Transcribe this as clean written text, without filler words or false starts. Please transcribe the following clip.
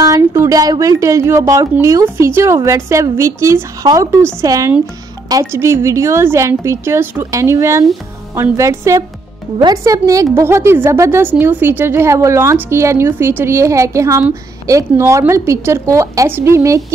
Today I will tell you about new feature of WhatsApp, which is how to send HD videos and pictures to anyone on WhatsApp. WhatsApp ने एक बहुत ही ज़बरदस्त new feature जो है वो launch किया। New feature ये है कि हम एक नॉर्मल पिक्चर को HD में